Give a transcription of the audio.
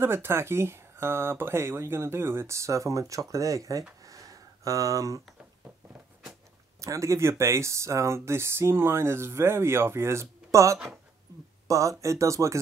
Little bit tacky, but hey, what are you gonna do? It's from a chocolate egg, hey? And to give you a base, the seam line is very obvious, but it does work as